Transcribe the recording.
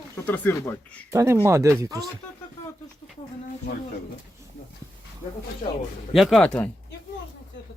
Що траси рубать? Та нема, де звідти. А от така от штуковина, наче ножниці. Яка, Тань? Як ножниці.